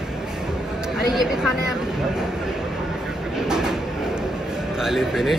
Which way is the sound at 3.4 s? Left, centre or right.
Centre.